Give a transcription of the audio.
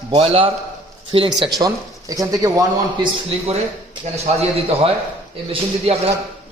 Boiler feeling section. এখান থেকে one one piece feeling করে এখানে সাজিয়ে দিতে হয়। এই মেশিনটি দিয়ে আপনারা।